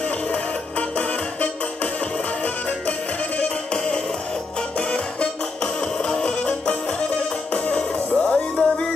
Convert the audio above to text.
Дай да.